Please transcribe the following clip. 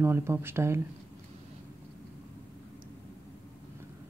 Lollipop style.